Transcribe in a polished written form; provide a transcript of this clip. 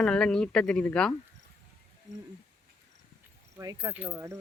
நல்லா நீட்டாக தெரியுதுக்கா. வயக்காட்டில்.